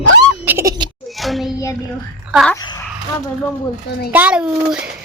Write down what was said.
બોલતો નહીં યાર દેવ. હા. હા ભાઈ, બહુ બોલતો નહીં. કાળુ.